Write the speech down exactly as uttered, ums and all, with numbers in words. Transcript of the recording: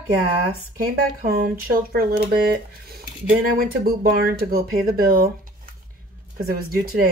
Gas, came back home, chilled for a little bit. Then I went to Boot Barn to go pay the bill because it was due today.